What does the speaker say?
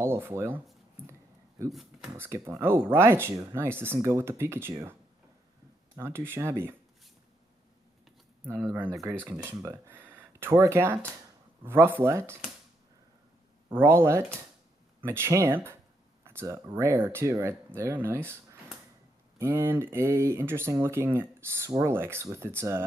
Holo foil. Oop, we'll skip one. Oh, Raichu. Nice. This can go with the Pikachu. Not too shabby. None of them are in the greatest condition, but Torracat, Rufflet, Rowlet, Machamp. That's a rare too, right there. Nice. And a interesting looking Swirlix with its